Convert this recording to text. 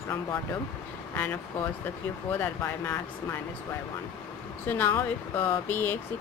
From bottom, and of course the Q4, that y max minus y1. So now if Px.